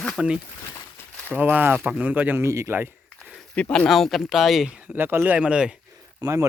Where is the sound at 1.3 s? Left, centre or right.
Right.